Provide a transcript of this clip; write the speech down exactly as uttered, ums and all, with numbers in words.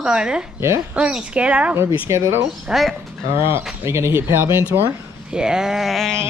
Go in there. Yeah? I won't be scared at all. Won't be scared at all? No. Alright, are you going to hit Powerband tomorrow? Yeah.